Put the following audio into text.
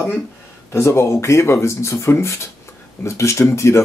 Das ist aber auch okay, weil wir sind zu fünft und es bestimmt jeder.